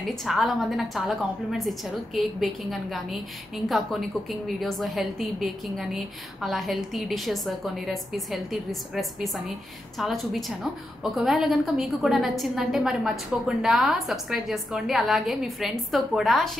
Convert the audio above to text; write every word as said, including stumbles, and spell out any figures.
చాలా మంది నాకు చాలా కాంప్లిమెంట్స్ ఇచ్చారు, కేక్ బేకింగ్ అని కానీ, ఇంకా కొన్ని cooking videos healthy baking అని, అలా హెల్తీ డిషెస్ కొన్ని recipes, healthy recipes అని చాలా చూపించాను. ఒకవేళ కనుక మీకు కూడా నచ్చిందంటే మరి మర్చిపోకుండా సబ్స్క్రైబ్ చేసుకోండి, అలాగే మీ ఫ్రెండ్స్తో కూడా.